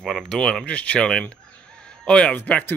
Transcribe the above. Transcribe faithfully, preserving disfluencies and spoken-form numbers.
What I'm doing, I'm just chilling. Oh yeah, I was back to